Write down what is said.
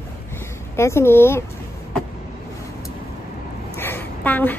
แล้วทีนี้ ตั้ง